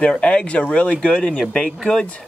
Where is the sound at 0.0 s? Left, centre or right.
Left.